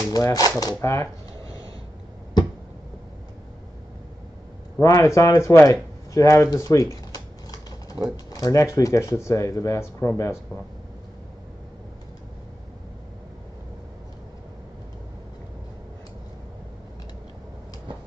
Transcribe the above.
Last couple packs. Ron, it's on its way. Should have it this week. What? Or next week, I should say, the Chrome basketball.